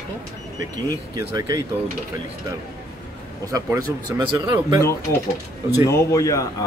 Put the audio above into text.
De King, quién sabe qué, y todos lo felicitaron. O sea, por eso se me hace raro. Pero No, ojo, sí. No voy a